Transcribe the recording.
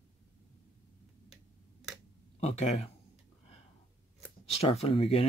Okay, start from the beginning.